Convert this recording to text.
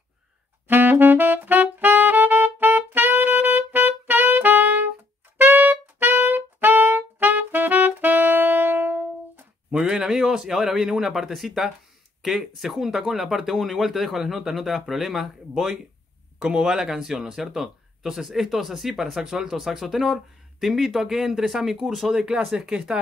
Muy bien, amigos, y ahora viene una partecita que se junta con la parte 1. Igual te dejo las notas, no te hagas problemas. Voy como va la canción, ¿no es cierto? Entonces esto es así para saxo alto, saxo tenor. Te invito a que entres a mi curso de clases que está